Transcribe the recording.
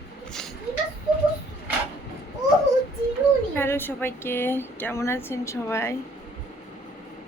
Hello সবাইকে, কেমন আছেন সবাই?